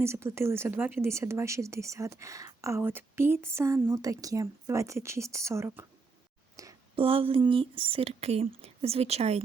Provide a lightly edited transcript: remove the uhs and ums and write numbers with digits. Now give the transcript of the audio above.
Ми заплатили за 2 52,60, а от піца, ну таке, 26,40. Плавлені сирки звичайні.